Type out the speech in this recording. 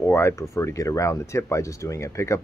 Or I prefer to get around the tip by just doing a pickup.